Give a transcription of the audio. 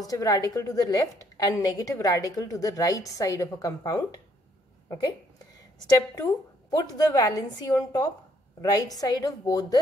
Positive radical to the left and negative radical to the right side of a compound. Okay. Step 2, put the valency on top, right side of both the